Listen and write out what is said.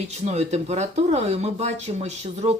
Річною температурою ми бачимо, що з року